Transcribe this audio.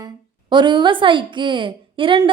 ஒரு விவசாயிக்கு 2.